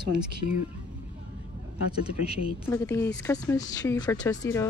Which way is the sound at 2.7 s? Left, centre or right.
Centre.